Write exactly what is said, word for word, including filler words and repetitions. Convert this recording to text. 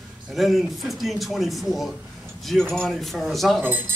And then in fifteen twenty-four, Giovanni Verrazzano.